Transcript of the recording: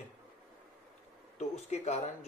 तो उसके कारण।